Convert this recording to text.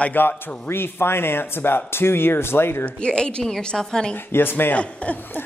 I got to refinance about 2 years later. You're aging yourself, honey. Yes, ma'am.